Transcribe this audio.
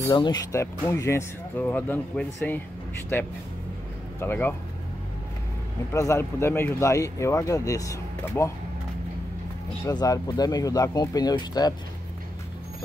Precisando um step com urgência. Tô rodando com ele sem step. Tá legal? O empresário puder me ajudar aí, eu agradeço, tá bom? O empresário puder me ajudar com o pneu step.